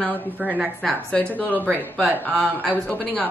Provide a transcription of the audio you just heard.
Penelope for her next nap, so I took a little break, but I was opening up.